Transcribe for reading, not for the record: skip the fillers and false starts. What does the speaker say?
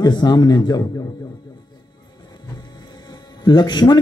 के सामने जब लक्ष्मण।